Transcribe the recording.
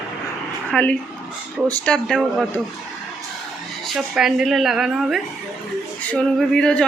খালি পোস্টার দেখো কত, সব প্যান্ডেলে লাগানো হবে। সোনু বেবিরও।